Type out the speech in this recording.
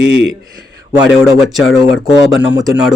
వాడెవడో వచ్చాడో, వాడు కోబ నమ్ముతున్నాడు.